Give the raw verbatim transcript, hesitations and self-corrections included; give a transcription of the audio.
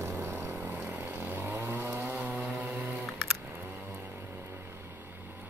(no speech)